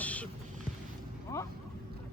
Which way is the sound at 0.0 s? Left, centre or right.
Centre.